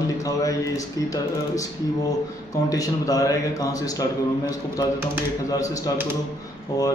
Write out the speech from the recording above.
लिखा हुआ है, ये इसकी वो काउंटेशन बता रहा है कि कहाँ से स्टार्ट करूँ। मैं इसको बता देता हूँ कि 1000 से स्टार्ट करो और।